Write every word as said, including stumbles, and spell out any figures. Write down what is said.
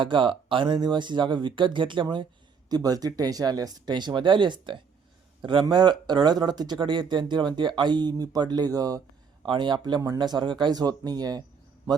जागा, अननिवासी जागा विकत घेतल्यामुळे ती भलती टेन्शन आली असते, टेन्शनमध्ये आली असते. रम्या रडत रडत तिच्याकडे येते आणि तिला म्हणते, आई, मी पडले ग आणि आपल्या म्हणण्यासारखं काहीच होत नाही आहे. मग.